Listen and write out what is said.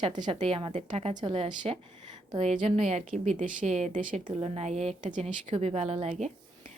সাথে সাথেই আমাদের টাকা চলে আসে। তো এই জন্যই আর কি বিদেশে দেশের তুলনায় একটা জিনিস খুবই ভালো লাগে।